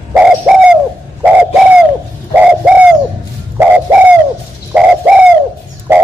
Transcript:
(no speech)